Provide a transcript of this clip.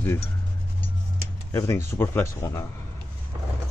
Everything's super flexible now.